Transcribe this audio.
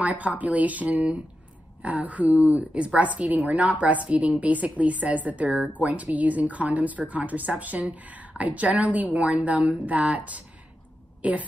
My population who is breastfeeding or not breastfeeding basically says that they're going to be using condoms for contraception, I generally warn them that if